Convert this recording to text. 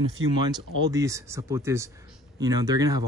In a few months, all these sapotes, you know, they're gonna have a